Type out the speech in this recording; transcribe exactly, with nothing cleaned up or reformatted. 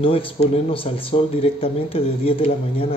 No exponernos al sol directamente de diez de la mañana.